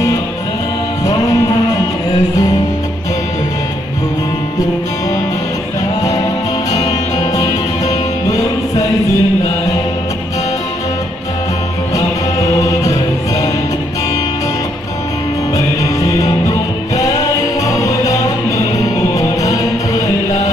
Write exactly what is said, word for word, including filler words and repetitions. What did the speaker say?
Gió hoa nhẹ rung, mọi người lạnh lùng cùng hoa xa. Bướm say duyên lành, khắp tô trời xanh, bầy chim tung cánh hoa vui đón mừng mùa nắng tươi lành.